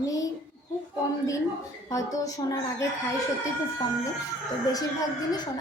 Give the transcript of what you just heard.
আমি খুব কম দিন হয়তো সোনার আগে খাই, সত্যি খুব কম দিন। তো বেশিরভাগ দিনই সোনা।